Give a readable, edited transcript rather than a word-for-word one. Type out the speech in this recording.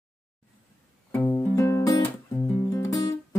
(no speech)